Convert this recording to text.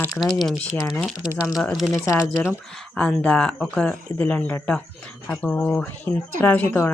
ആക്കണത് ജംഷിയാണ്. അപ്പോൾ സംഭവം ഇതിന്റെ ചാർജറും എന്താ ഒക്കെ ഇതിലുണ്ട് കേട്ടോ. അപ്പോൾ ഇപ്രാവശ്യത്തെ.